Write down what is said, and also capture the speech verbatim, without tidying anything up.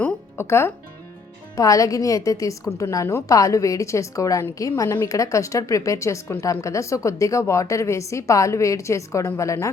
ఒక పాలగిని అయితే తీసుకుంటున్నాను పాలు వేడి చేసుకోవడానికి. మనం ఇక్కడ కస్టర్డ్ ప్రిపేర్ చేసుకుంటాం కదా, సో కొద్దిగా వాటర్ వేసి పాలు వేడి చేసుకోవడం వలన.